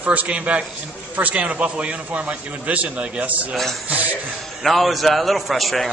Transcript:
First game back, first game in a Buffalo uniform you envisioned, I guess. No, it was a little frustrating.